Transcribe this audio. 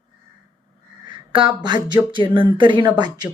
का भाजपचे नंतर हिनं भाजप.